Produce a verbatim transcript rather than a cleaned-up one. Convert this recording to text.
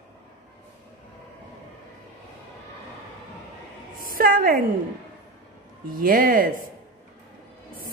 Seven. Yes.